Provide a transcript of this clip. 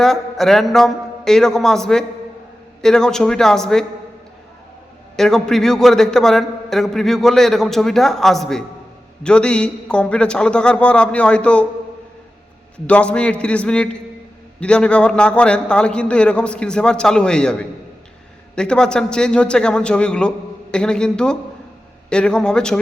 Random এইরকম আসবে, এরকম ছবিটা আসবে। এরকম প্রিভিউ করে দেখতে পারেন, এরকম প্রিভিউ করলে এরকম ছবিটা আসবে। যদি কম্পিউটার চালু থাকার পর আপনি হয়তো 10 মিনিট 30 মিনিট যদি আপনি ব্যবহার না করেন, তাহলে কিন্তু এরকম স্ক্রিন সেভার চালু হয়ে যাবে। দেখতে পাচ্ছেন চেঞ্জ হচ্ছে কেমন ছবিগুলো, এখানে কিন্তু এরকমভাবে ছবি।